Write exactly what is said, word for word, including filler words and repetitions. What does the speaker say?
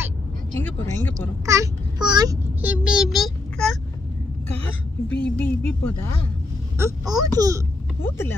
எங்க போறோம்? எங்க போறோம்? Car B B B போதா? ஊத்துல.